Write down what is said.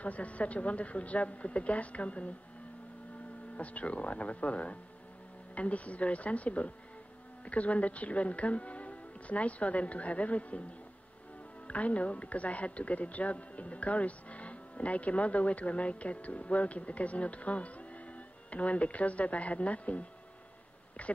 France has such a wonderful job with the gas company. That's true. I never thought of that. And this is very sensible, because when the children come, it's nice for them to have everything. I know, because I had to get a job in the chorus, and I came all the way to America to work in the Casino de France. And when they closed up, I had nothing. Except